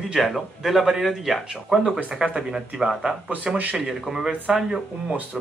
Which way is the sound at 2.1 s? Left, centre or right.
Centre.